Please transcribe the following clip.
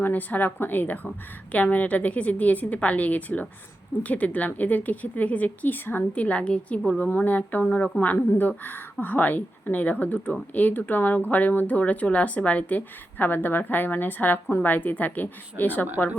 মানে সারাক্ষণ এই দেখো ক্যামেরাটা দেখেছে, দিয়েছি দিয়ে পালিয়ে গেছিলো। খেতে দিলাম এদেরকে, খেতে দেখে যে কী শান্তি লাগে কি বলবো, মনে একটা অন্যরকম আনন্দ হয়। মানে এই দেখো দুটো, এই দুটো আমার ঘরের মধ্যে ওরা চলে আসে বাড়িতে, খাবার দাবার খায়, মানে সারাক্ষণ বাড়িতেই থাকে। এসব পর্ব।